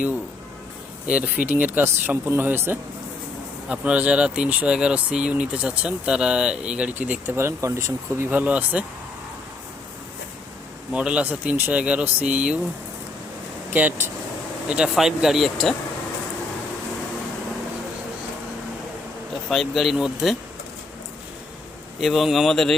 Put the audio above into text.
এর ফিটিংয়ের কাজ সম্পূর্ণ হয়েছে। আপনারা যারা 311 CU নিতে চাচ্ছেন তারা এই গাড়িটি দেখতে পারেন, কন্ডিশন খুবই ভালো আছে। মডেল আছে 311 CU cat, এটা 5 গাড়ি একটা, এটা 5 গাড়ির মধ্যে। এবং আমাদের।